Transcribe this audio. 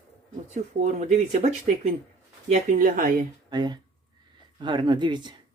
Оцю форму. Дивіться, бачите, як він лягає? Гарно, дивіться.